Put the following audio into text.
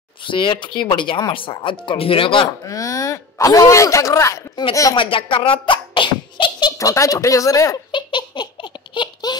सेठ की बढ़िया मसाज कर। धीरे कर। अबे क्या कर रहा है? मैं तो मजाक कर रहा था। छोटा है, छोटे जैसे रे।